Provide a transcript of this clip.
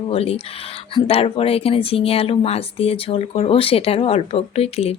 বলি। তারপরে এখানে ঝিঙে আলু মাছ দিয়ে ঝোল করবো, সেটারও অল্প একটুই ক্লিপ।